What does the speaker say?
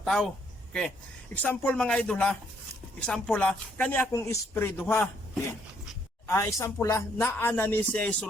Tao. Okay. Example, mga idol ha. Example ha, kani akong spray duha. Okay. Example ha, naa na ni siya.